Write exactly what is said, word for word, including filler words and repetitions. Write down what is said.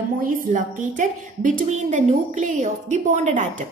M O is located between the nuclei of the bonded atom.